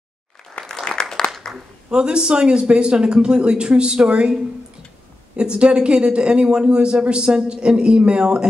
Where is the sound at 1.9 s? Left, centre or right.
Right.